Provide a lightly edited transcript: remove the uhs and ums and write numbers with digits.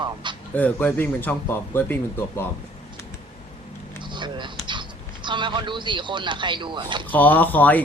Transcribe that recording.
เออกล้วยปิ้งเป็นช่องปลอมกล้วยปิ้งเป็นตัวปลอม เออ ทำไมคนดูสี่คนอ่ะ ใครดูอ่ะ ขออีก